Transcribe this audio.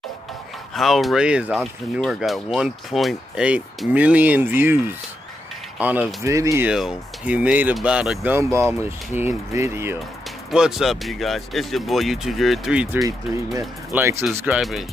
How Reyes, entrepreneur, got 1.8 million views on a video he made about a gumball machine video. What's up, you guys? It's your boy YouTube 333, man. Like, subscribe, and